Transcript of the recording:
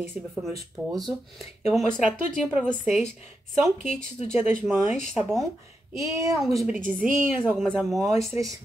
Recebeu foi meu esposo. Eu vou mostrar tudinho pra vocês. São kits do Dia das Mães, tá bom? E alguns brindezinhos, algumas amostras.